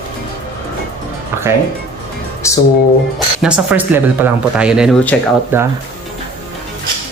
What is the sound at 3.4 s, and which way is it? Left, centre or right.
Speech, centre.